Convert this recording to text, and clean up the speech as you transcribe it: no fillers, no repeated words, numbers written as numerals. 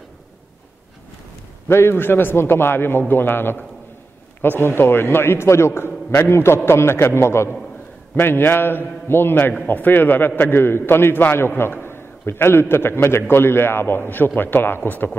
De Jézus nem ezt mondta Mária Magdolnának. Azt mondta, hogy na itt vagyok, megmutattam neked magad. Menj el, mondd meg a félve rettegő tanítványoknak, hogy előttetek megyek Galileába, és ott majd találkoztok.